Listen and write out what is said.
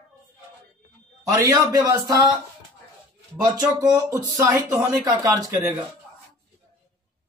और यह व्यवस्था बच्चों को उत्साहित होने का कार्य करेगा।